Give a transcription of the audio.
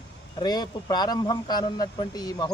రేపు ప్రారంభం కానున్నటువంటి ఈ.